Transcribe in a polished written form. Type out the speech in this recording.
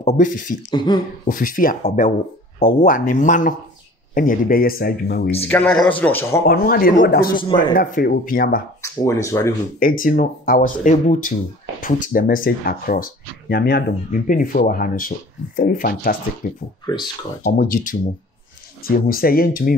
Ɔbɛfifi. Ofifi a, ɔbɛwo. Ɔwo a, ne mma no ɛne yɛde bɛyɛ saa adwuma wei. Sika no ankasa so de ɔhyɛ hɔ. Ɔno adeɛ no ɔda so na afei opia ba. Wowɔ anisoade hu. Enti no, I was able to put the message across. Nyame adom, me mpanimfoɔ a ɛwɔ ha no so, very fantastic people. Praise God. Ɔmo gye to mu. Nti ehu sɛ yɛntumi.